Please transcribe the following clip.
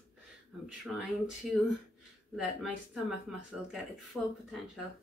I'm trying to let my stomach muscle get its full potential.